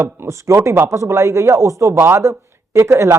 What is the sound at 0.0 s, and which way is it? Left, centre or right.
Speech, right.